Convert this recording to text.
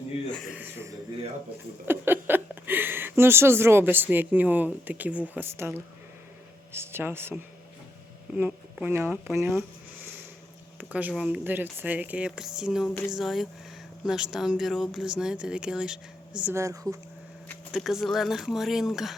Невеста, ты что, блядь, берега попутала? Ну що зробиш, як в нього такі вуха стали з часом. Ну, поняла, поняла. Покажу вам деревце, яке я постійно обрізаю. На штамбі роблю, знаєте, таке лише зверху. Така зелена хмаринка.